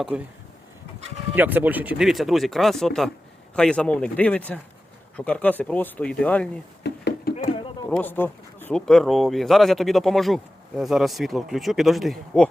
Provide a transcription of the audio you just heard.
Як це більше? Дивіться, друзі, красота. Хай і замовник дивиться, що каркаси просто ідеальні. Просто суперові. Зараз я тобі допоможу. Я зараз світло включу, підожди. О,